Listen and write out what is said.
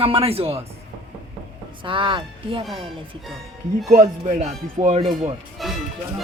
কাম বানাইছস? Sir, টিয়া পাই লাইছি তো। কি কস বেড়া, তুই পড় পড়।